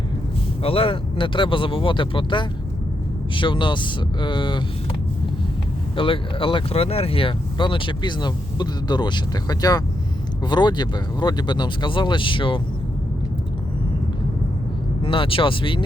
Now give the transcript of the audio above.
Але не треба забувати про те, що в нас електроенергія рано чи пізно буде дорожчати. Хоча вроді би нам сказали, що на час війни.